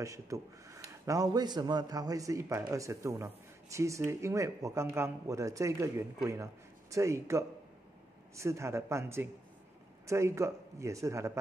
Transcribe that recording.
20度。然后为什么它会是120度呢？其实因为我刚刚我的这个圆规呢，这一个是它的半径，这一个也是它的半。